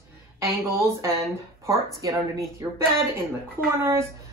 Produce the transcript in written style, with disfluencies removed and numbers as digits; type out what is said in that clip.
angles and parts. Get underneath your bed, in the corners.